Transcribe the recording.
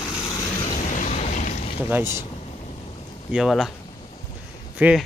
तो गाइस ये वाला फिर।